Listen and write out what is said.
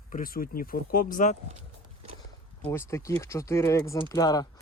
Присутній форкоп зад. Ось таких 4 екземпляра.